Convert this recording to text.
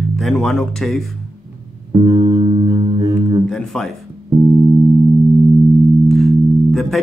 Then 1 octave, then 5. The